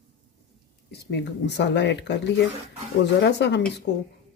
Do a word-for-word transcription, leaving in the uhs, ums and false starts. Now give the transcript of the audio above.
इसमें मसाला ऐड कर लिया और ज़रा सा हम इसको।